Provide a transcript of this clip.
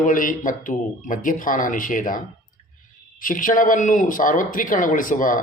ಚಳವಳಿ ಮತ್ತು ಮದ್ಯಪಾನ ನಿಷೇಧ, ಶಿಕ್ಷಣವನ್ನು ಸಾರ್ವತ್ರೀಕರಣಗೊಳಿಸುವ.